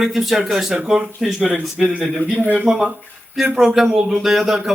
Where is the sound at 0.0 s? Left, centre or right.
Centre.